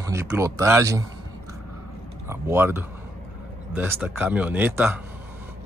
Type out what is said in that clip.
De pilotagem a bordo desta caminhoneta.